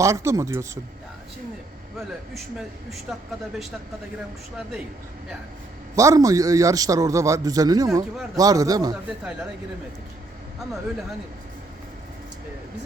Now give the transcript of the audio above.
Farklı mı diyorsun? Ya şimdi böyle 3 dakikada 5 dakikada giren kuşlar değil. Yani. Var mı yarışlar orada var, düzenleniyor mu? Belki vardır, o Vardı değil mi? kadar detaylara giremedik. Ama öyle hani bizim